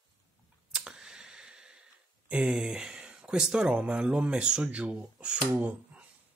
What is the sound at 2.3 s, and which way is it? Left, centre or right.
Speech, centre.